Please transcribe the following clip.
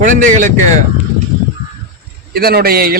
குழந்தைகளுக்கு இதனுடைய